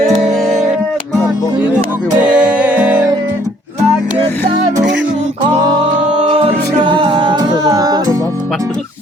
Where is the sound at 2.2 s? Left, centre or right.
Centre.